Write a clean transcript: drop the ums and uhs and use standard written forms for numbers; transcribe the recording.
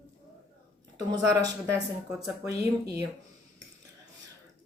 Тому зараз швидесенько це поїм і.